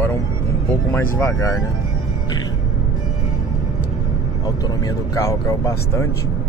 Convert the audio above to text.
Agora um pouco mais devagar, né? A autonomia do carro caiu bastante.